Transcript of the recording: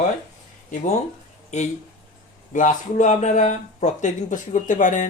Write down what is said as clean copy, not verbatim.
হয়। এবং এই গ্লাসগুলো আপনারা প্রত্যেকদিন পরিষ্কার করতে পারেন।